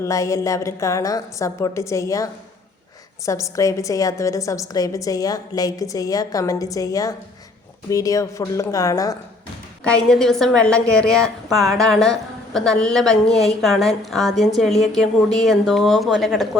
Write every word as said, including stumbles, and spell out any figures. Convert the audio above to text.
ഫുള്ളായി എല്ലാവരും കാണാം, സപ്പോർട്ട് ചെയ്യുക. സബ്സ്ക്രൈബ് ചെയ്യാത്തവർ സബ്സ്ക്രൈബ് ചെയ്യുക, ലൈക്ക് ചെയ്യുക, കമൻറ്റ് ചെയ്യുക, വീഡിയോ ഫുള്ളും കാണാം. കഴിഞ്ഞ ദിവസം വെള്ളം കയറിയ പാടാണ്. അപ്പം നല്ല ഭംഗിയായി കാണാൻ. ആദ്യം ചെളിയൊക്കെ കൂടി എന്തോ പോലെ കിടക്കും.